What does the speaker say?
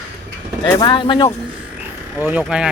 เอ้ยมายก โอ้ยกง่ายๆ